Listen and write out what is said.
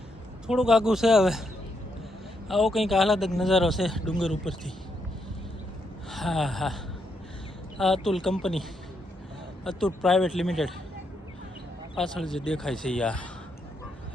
થોડુંક આઘું છે હવે. આવો કંઈક આહલાદક નજારો છે ડુંગર ઉપરથી. હા, આ Atul company, Atul private limited પાછળ જે દેખાય છે એ આ.